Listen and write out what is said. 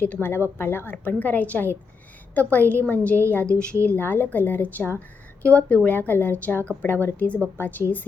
तुम्हाला बाप्पाला अर्पण करायच्या आहेत. तर पहिली म्हणजे या दिवशी लाल कलरच्या किंवा पिवळ्या कलरच्या कपड्यावरतीच बाप्पाची.